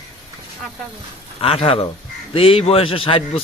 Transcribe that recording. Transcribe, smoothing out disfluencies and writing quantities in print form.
18। 18। তো এই বয়সে 60 বছর।